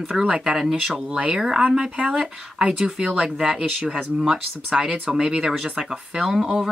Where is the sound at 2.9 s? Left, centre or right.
Centre.